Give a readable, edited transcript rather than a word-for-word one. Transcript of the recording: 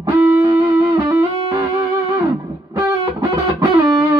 (no speech)